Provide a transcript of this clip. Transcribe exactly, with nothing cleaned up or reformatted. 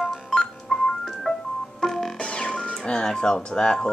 And I fell into that hole.